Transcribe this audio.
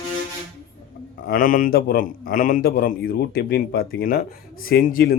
அனமந்தபுரம். இது ரூட் எப்படின்னு பார்த்தீங்கன்னா செஞ்சிலிருந்து.